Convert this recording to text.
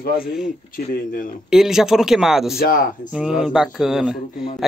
Vasos aí não tirei ainda não. Eles já foram queimados? Já. Bacana.